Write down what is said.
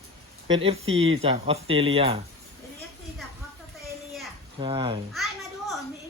เป็น FC จากออสเตรเลีย เป็น FC จากออสเตรเลีย ใช่ ไอ้มาดูมี